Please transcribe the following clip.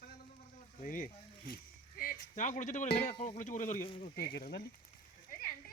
ഇനി ഞാൻ കുളിച്ചിട്ട് പോലും ഇന്നലെ കുളിച്ച് കുറേ നോക്കി.